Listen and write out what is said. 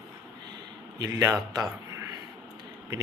ഇല്ലാത്ത. പിന്നെ.